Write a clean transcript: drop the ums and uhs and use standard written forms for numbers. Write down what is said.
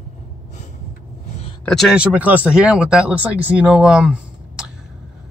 Got your instrument cluster here, and what that looks like is, you know,